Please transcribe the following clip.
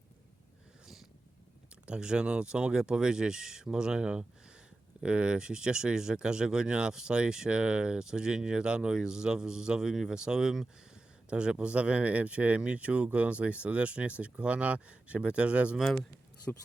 Także no, co mogę powiedzieć, można się cieszyć, że każdego dnia wstaje się codziennie rano i zdrowym i wesołym. Także pozdrawiam Cię, Emilciu, gorąco i serdecznie, jesteś kochana, siebie też wezmę.